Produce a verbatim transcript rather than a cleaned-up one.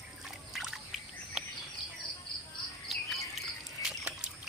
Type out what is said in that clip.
(no speech)